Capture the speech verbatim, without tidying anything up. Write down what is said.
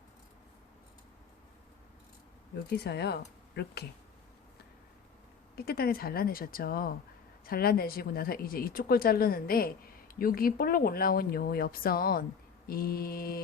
여기서요, 이렇게 깨끗하게 잘라내셨죠? 잘라내시고 나서 이제 이쪽 걸 자르는데 여기 볼록 올라온 요 옆선 이.